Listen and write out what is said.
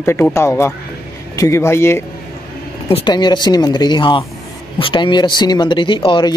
पे टूटा होगा, क्योंकि भाई ये उस टाइम ये रस्सी नहीं बंध रही थी। हाँ उस टाइम ये रस्सी नहीं बंध रही थी और।